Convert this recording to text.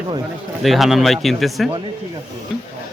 দেখি হান্নান ভাই কিনতেছে।